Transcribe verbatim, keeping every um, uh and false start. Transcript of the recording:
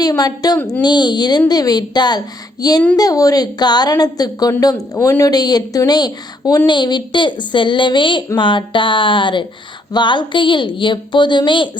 மட்டும் நீ இருந்துவிட்டால் எந்த ஒரு காரணத்து கொண்டும் உன்னுடைய துணை உன்னை விட்டு செல்லவே மாட்டார். வாழ்க்கையில் எப்போதுமே.